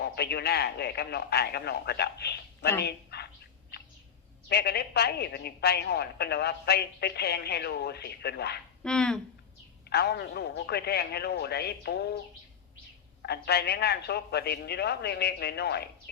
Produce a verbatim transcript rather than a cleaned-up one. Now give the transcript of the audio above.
ออกไปอยู่หน้าเอื้อยกับน้องอ้ายกับน้องเขาเจ้าบัดนี้ แม่ก็เลยไปบัดนี้ไปฮอดเพิ่นน่ะว่าไปไปแทงไฮโลสิเพิ่นว่า อืม เอาลูกบ่เคยแทงไฮโลได้ปู่อันไปในงานศพก็เด่นอยู่ดอกเล็กๆน้อยๆ